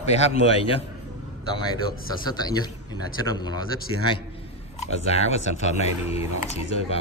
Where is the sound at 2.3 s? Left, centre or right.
Centre.